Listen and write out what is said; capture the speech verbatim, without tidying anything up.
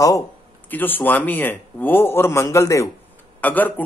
भाव की जो स्वामी है वो और मंगलदेव अगर।